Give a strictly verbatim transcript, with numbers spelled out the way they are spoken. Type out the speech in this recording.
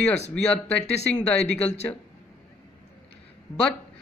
Years we are practicing the agriculture, but.